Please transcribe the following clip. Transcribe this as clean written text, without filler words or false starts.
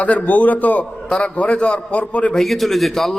তাদের বউরা তো তারা ঘরে যাওয়ার পর পরে ভেঙে চলে যেত। আল্লাহ।